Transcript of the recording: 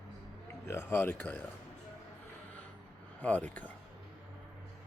Ya harika ya. Harika.